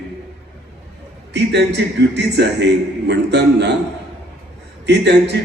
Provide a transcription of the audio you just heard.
ती त्यांची ड्युटीच आहे म्हणताना ती त्यांची.